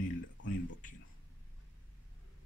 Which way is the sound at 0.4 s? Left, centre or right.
Left.